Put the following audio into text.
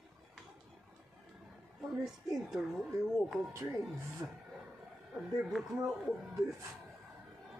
Там есть internal и local trains. Отдай Блэкмел от Death.